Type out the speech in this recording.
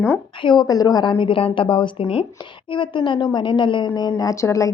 I hope ಎಲ್ಲರೂ ಆರಾಮಿದ್ದೀರಾ ಅಂತ ಭಾವಿಸ್ತೀನಿ. ಇವತ್ತು ನಾನು ಮನೆಯಲ್ಲೇ ನ್ಯಾಚುರಲಾಗಿ.